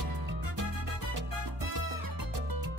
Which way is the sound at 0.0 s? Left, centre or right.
Right.